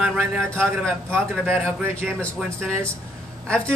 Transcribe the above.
Right now talking about how great Jameis Winston is. I have to.